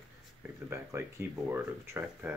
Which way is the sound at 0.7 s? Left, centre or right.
Centre.